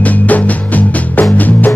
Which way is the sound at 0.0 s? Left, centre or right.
Left.